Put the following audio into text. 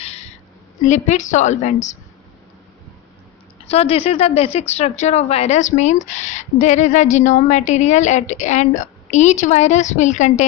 lipid solvents. So this is the basic structure of virus, means there is a genome material and each virus will contain